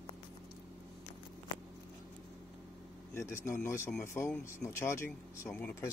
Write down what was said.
Yeah, there's no noise on my phone, it's not charging, so I'm going to press.